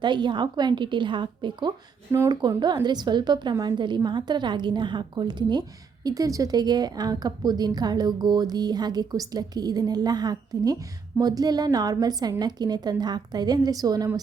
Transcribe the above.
ಯಾವ ಕ್ವಾಂಟಿಟಿಲಿ ಹಾಕಬೇಕು ನೋಡಿಕೊಂಡು, ಅಂದರೆ ಸ್ವಲ್ಪ ಪ್ರಮಾಣದಲ್ಲಿ ಮಾತ್ರ ರಾಗಿನ ಹಾಕ್ಕೊಳ್ತೀನಿ. ಇದ್ರ ಜೊತೆಗೆ ಕಪ್ಪು ಉದ್ದಿನಕಾಳು, ಗೋಧಿ ಹಾಗೆ ಕುಸ್ಲಕ್ಕಿ ಇದನ್ನೆಲ್ಲ ಹಾಕ್ತೀನಿ. ಮೊದಲೆಲ್ಲ ನಾರ್ಮಲ್ ಸಣ್ಣಕ್ಕಿನೇ ತಂದು ಹಾಕ್ತಾಯಿದ್ದೆ, ಅಂದರೆ ಸೋನಾ.